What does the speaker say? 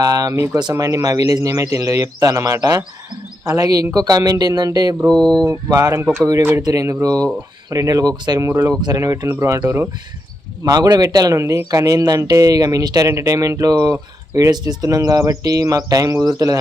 మీకోసం అని మా విలేజ్ నేమ్ అయితే ఇందులో చెప్తా అన్నమాట. అలాగే ఇంకో కామెంట్ ఏంటంటే, బ్రో వారానికి ఒక వీడియో పెడుతురు ఏంది బ్రో, 2 రోజులకు ఒకసారి 3 రోజులకు ఒకసారి అయినా పెట్టండి బ్రో అంటారు. మాకు కూడా పెట్టాలని ఉంది, కానీ ఏంటంటే ఇక మినిస్టర్ ఎంటర్టైన్మెంట్లో వీడియోస్ తీస్తున్నాం కాబట్టి మాకు టైం కుదురుతలేదు.